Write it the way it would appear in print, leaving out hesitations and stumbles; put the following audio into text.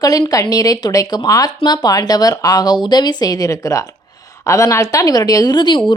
மக்களின் கண்ணீரை துடைக்கும் ஆத்ம பாண்டவர் ஆக உதவி செய்திருக்கிறார். அதனால் தான் இவருடைய இறுதி.